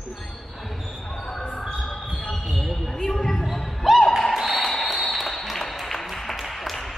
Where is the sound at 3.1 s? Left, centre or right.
Centre.